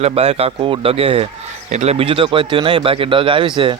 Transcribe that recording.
એટલે બાઇક આખું ડગે છે. એટલે બીજું તો કોઈ થયું નહીં, બાકી ડગ આવી છે.